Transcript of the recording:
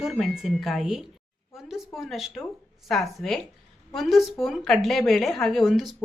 ಮೆಣಸಿನ್ಕಾಯಿ, 1 ಸ್ಪೂನಷ್ಟು ಸಾಸಿವೆ, 1 ಸ್ಪೂನ್ ಕಡಲೆಬೇಳೆ ಹಾಗೆ 1 ಸ್ಪೂನ್.